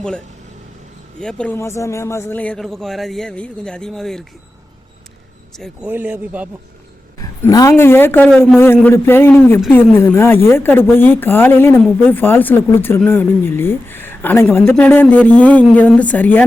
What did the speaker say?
போல். April மாதம் மே மாதத்துல ஏற்காடு பக்கம் வராதியே, வெயில் கொஞ்சம் அதிகமாகவே இருக்குது. சரி, கோயிலே போய் பார்ப்போம். நாங்கள் ஏற்காடு வரும்போது எங்களுடைய பிளானிங் எப்படி இருந்ததுன்னா, ஏற்காடு போய் காலையிலே நம்ம போய் ஃபால்ஸில் குளிச்சிடணும் அப்படின்னு சொல்லி. ஆனால் இங்கே வந்த பின்னாடி தான் தெரியும், இங்கே வந்து சரியான.